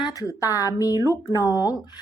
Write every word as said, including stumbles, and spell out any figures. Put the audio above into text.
ถือตามีลูกน้อง